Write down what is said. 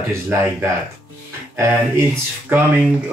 It is like that. And it's coming.